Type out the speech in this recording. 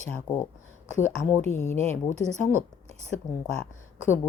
하고 그 아모리인의 모든 성읍 헤스본과 그